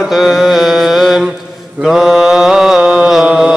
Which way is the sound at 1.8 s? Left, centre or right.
Centre.